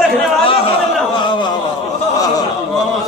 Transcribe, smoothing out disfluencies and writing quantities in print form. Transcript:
रखने वाले को मिलना।